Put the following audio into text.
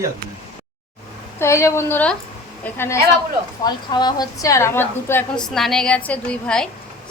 তো এই যে বন্ধুরা, এখানে সব ফল খাওয়া হচ্ছে, আর আমার দুটো এখন স্নানে গেছে দুই ভাই।